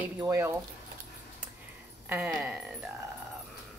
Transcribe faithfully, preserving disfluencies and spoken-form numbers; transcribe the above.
Baby oil. And um,